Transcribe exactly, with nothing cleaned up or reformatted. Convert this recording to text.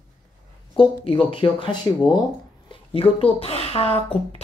꼭 이거 기억하시고 이것도 다 곱,